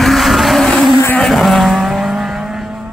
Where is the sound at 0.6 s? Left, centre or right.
Centre.